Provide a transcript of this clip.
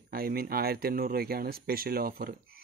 I mean 1800 രൂപയ്ക്കാണ് special offer.